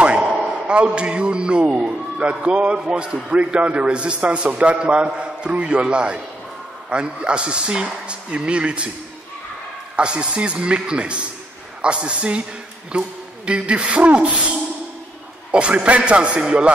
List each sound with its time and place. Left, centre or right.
0.0 s a man's voice: right
9.9 s a man's voice: centre
15.5 s a man's voice: right